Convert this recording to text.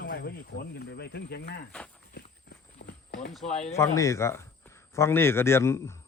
ไว้ไว้นี่ขนขึ้นไปไว้ถึงเถียงหน้า ขนซอย ฟังนี่ก็เดือน